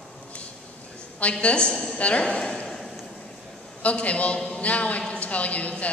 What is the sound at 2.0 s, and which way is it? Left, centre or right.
Speech, left.